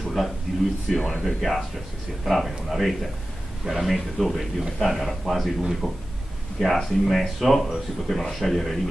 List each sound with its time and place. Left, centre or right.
0.2 s speech: centre
0.8 s speech: centre